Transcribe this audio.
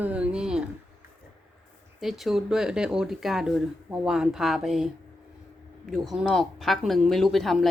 อเนี่ย ได้ชูดด้วยได้โอติก้าด้วยเมื่อวานพาไป อยู่ข้างนอกพักหนึ่งไม่รู้ไปทำอะไร